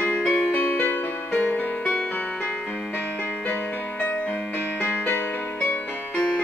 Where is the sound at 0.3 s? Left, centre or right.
Left.